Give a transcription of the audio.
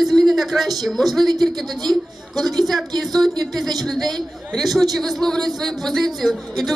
Зміни на краще можливі тільки тоді, коли десятки і сотні тисяч людей рішуче висловлюють свою позицію і.